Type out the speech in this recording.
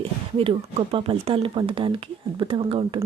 మీరు గొప్ప ఫలితాలను పొందడానికి అద్భుతంగా ఉంటుంది.